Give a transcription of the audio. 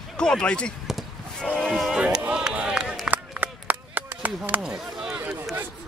Go on, Bladesy. Too hard.